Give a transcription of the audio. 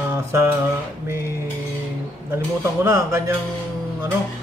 Sa may nalimutan ko na ang kanyang ano.